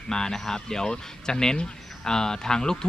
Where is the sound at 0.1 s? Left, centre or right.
Centre.